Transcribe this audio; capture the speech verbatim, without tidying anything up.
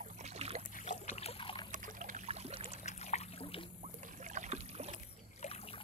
(no speech)